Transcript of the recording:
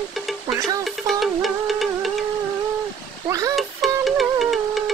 Wahai semu, wahai semu.